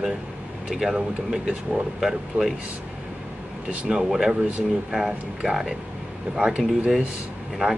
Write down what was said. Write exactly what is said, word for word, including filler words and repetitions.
Together we can make this world a better place. Just know whatever is in your path, you got it. If I can do this and I